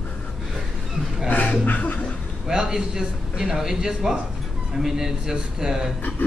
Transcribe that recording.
Well, it's just, you know, it just was. I mean, it's just.